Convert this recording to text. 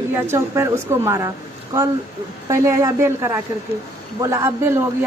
गया चौक पर, उसको मारा। कल पहले आया बेल करा करके, बोला अब बेल हो गया।